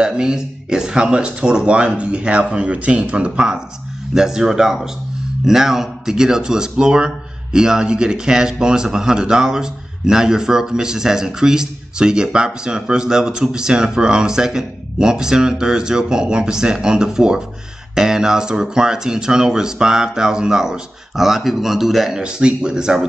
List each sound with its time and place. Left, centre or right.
0.0 s speech: centre
22.2 s speech: centre